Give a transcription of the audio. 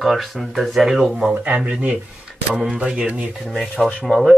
Qarşısında zəlil olmalı, əmrini anında yerinə yetirməyə çalışmalı.